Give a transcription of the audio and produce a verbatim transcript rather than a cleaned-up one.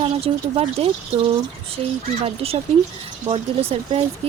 আমার যেহেতু বার্থডে, তো সেই বার্থডে শপিং, বর দিল সারপ্রাইজ।